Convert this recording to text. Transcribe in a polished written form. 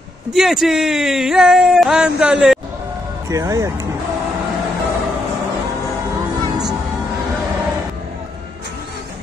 10! Yeah! Ándale! ¿Qué hay aquí?